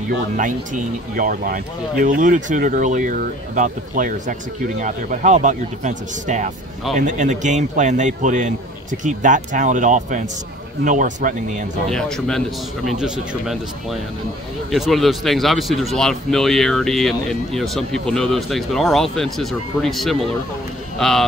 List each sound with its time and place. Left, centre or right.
0.4 s speech: right
11.9 s speech: centre